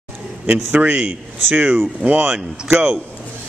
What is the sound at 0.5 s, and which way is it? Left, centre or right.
A man's voice, right.